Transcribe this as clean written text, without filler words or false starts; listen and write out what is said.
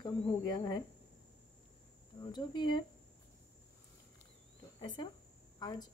कम हो गया है, तो जो भी है, तो ऐसा आज।